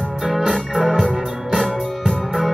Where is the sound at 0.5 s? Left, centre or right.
Centre.